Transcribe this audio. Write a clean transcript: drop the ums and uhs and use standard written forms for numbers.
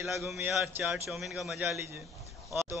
मेला घूमिए और चाट चाउमीन का मज़ा लीजिए। और तो।